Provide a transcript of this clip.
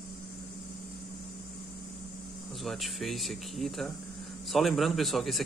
As watch face aqui, tá? Só lembrando, pessoal, que esse